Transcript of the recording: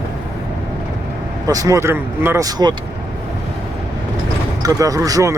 Посмотрим на расход, когда груженный.